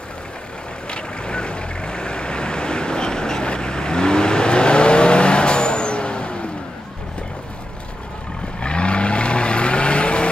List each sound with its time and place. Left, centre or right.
0.8 s vehicle: left
8.5 s vehicle: left